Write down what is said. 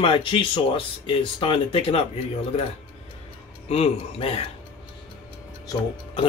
My cheese sauce is starting to thicken up. Here you go, look at that. Man. So I'm